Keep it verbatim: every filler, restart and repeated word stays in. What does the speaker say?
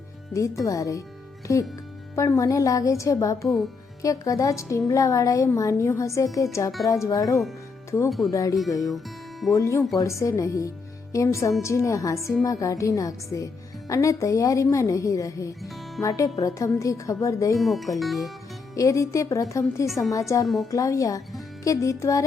દીતવારે. ઠીક, પણ મને લાગે છે બાપુ કે કદાચ ટીંબલાવાળાએ માન્યું હશે કે ચાપરાજવાળો થૂક ઉડાડી ગયો, બોલ્યું પડશે નહીં એમ સમજીને હાંસીમાં કાઢી નાખશે અને તૈયારીમાં નહીં રહે, માટે પ્રથમથી ખબર દઈ મોકલીએ. એ રીતે પ્રથમથી સમાચાર મોકલાવ્યા કે દીતવારે.